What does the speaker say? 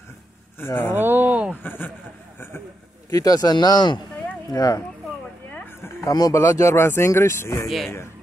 Ya. Oh. Kita senang. Ya. Kamu belajar bahasa Inggris? Iya.